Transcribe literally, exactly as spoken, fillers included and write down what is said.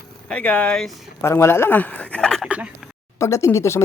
Hi guys! Parang wala lang ah. Malapit na. Pagdating dito sa may